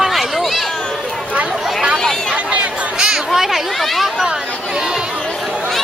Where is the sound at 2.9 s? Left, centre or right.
Centre.